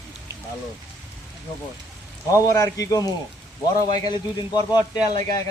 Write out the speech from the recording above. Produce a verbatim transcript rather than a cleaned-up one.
ভালো। খবর? খবর আর কি কমু, বড় ভাই খালি দুদিন পর পর টেয়া লাগা।